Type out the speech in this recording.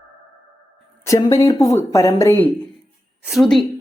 ചെമ്പനീർ പൂവ് പരമ്പരയിൽ ശ്രുതി.